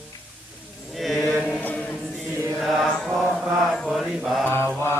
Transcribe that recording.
เย็นศีลาขอพระบริบาวา